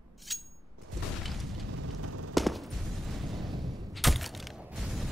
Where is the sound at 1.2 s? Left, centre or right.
Centre.